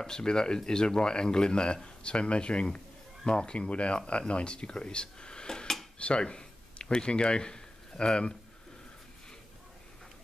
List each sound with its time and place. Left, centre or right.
0.0 s speech: centre